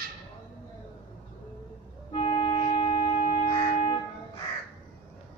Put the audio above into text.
(no speech)